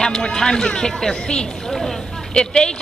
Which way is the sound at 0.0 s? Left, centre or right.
Centre.